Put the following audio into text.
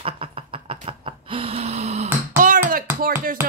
Order the court. There's no